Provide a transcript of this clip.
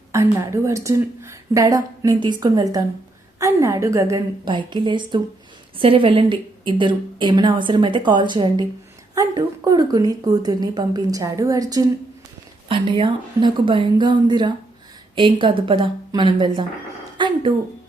అన్నాడు అర్జున్. డాడా, నేను తీసుకుని వెళ్తాను అన్నాడు గగన్ పైకి లేస్తూ. సరే వెళ్ళండి ఇద్దరు, ఏమైనా అవసరమైతే కాల్ చేయండి అంటూ కొడుకుని కూతుర్ని పంపించాడు అర్జున్. అన్నయ్య, నాకు భయంగా ఉందిరా. ఏం కాదు పద, మనం వెళ్దాం అంటూ.